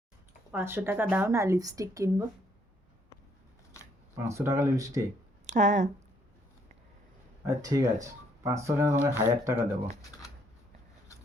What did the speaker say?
500 টাকা দাও না, লিপস্টিক কিনবো। 500 টাকা লিপস্টিক? হ্যাঁ। আচ্ছা ঠিক আছে, 500 কেন, তোমাকে 1000 টাকা দেবো।